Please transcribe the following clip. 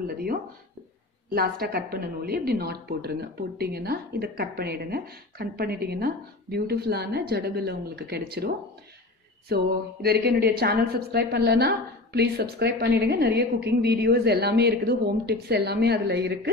உள்ளதையும் லாஸ்ட்டாக கட் பண்ண நூலையும் இப்படி நாட் போட்டுருங்க. போட்டிங்கன்னா இதை கட் பண்ணிவிடுங்க. கட் பண்ணிட்டீங்கன்னா பியூட்டிஃபுல்லான ஜடபில்லை உங்களுக்கு கிடைச்சிரும். ஸோ இது வரைக்கும் என்னுடைய சேனல் சப்ஸ்கிரைப் பண்ணலன்னா ப்ளீஸ் சப்ஸ்கிரைப் பண்ணிவிடுங்க. நிறைய குக்கிங் வீடியோஸ் எல்லாமே இருக்குது, ஹோம் டிப்ஸ் எல்லாமே அதில் இருக்குது.